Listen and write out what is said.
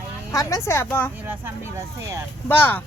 ผัดมันแสบบ่ นี่ละซ้ำนี่ละแซ่บ บ่